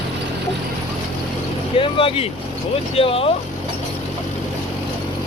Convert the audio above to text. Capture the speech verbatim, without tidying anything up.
કેમ બાકી? ભૂત જેવા હો.